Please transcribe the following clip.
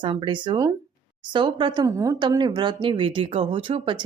સાંભળીશું. સૌ પ્રથમ હું તમને વ્રતની વિધિ કહું છું, પછી.